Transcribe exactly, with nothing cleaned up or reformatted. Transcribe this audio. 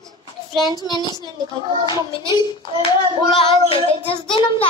Friends मैंने इसलिए दिखाई क्योंकि मम्मी ने उड़ा दिए थे जिस दिन हम।